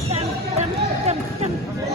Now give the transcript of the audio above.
Dem, dem, dem, dem.